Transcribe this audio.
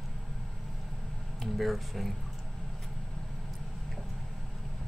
Embarrassing.